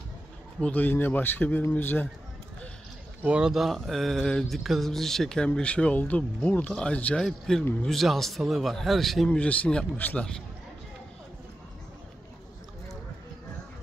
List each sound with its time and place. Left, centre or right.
0.6 s speech: centre
3.2 s speech: centre
7.2 s speech: centre
9.4 s speech: centre